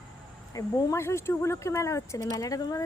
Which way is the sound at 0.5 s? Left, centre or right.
Centre.